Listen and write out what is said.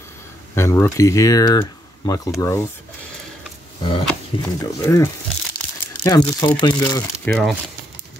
And rookie here, Michael Grove. You can go there. Yeah, I'm just hoping to, you know,